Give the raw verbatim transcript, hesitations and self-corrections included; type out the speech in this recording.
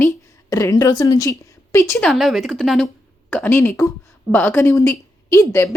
రెండు రోజుల నుంచి పిచ్చిదానిలా వెతుకుతున్నాను, కానీ నీకు బాగానే ఉంది. ఈ దెబ్బ.